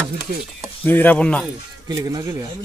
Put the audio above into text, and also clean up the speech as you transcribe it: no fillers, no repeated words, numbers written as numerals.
नै राबना गेलेगोन ना गेलेया?